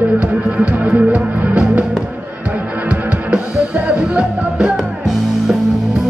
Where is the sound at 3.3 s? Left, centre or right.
Centre.